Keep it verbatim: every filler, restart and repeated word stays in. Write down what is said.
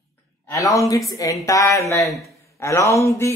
Along its entire length, along the